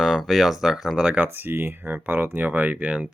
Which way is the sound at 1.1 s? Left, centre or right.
Right.